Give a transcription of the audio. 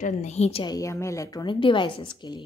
नहीं चाहिए हमें इलेक्ट्रॉनिक डिवाइसेस के लिए।